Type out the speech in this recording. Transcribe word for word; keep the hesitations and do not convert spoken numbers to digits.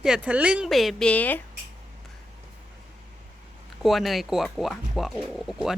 อย่าทะลึ่งเบเบ้ กลัวเนยกลัวกลัวกลัวโอ้กลัว